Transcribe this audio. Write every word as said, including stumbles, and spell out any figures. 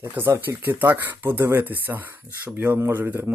Я казав тільки так подивитися, щоб його може відремонтувати.